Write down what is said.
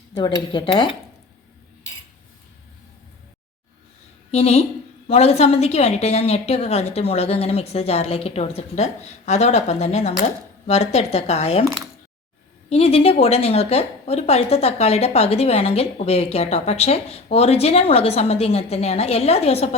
ഇതിവിടെ ഇരിക്കട്ടെ. ഇനി മുളക് ചമ്മന്തിക്ക് വേണ്ടിയിട്ട് ഞാൻ ഞെട്ടിയൊക്കെ കളഞ്ഞിട്ട് മുളക് ഇങ്ങനെ മിക്സി ജാറിലേക്ക് ഇട്ട് കൊടുത്തിട്ടുണ്ട്. അതോടൊപ്പം തന്നെ നമ്മൾ വറുത്തെടുത്ത കായം. ഇനി ഇതിന്റെ കൂടെ നിങ്ങൾക്ക് ഒരു പഴുത്ത തക്കാളിയുടെ പകുതി വേണമെങ്കിൽ ഉപയോഗിക്കാം കേട്ടോ. പക്ഷേ ഒറിജിനൽ മുളക് ചമ്മന്തി ഇങ്ങനെ തന്നെയാണ്. എല്ലാ ദിവസവും.